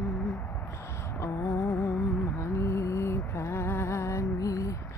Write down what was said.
Om Mani Padme.